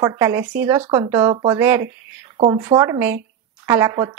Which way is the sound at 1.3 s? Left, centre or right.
Centre.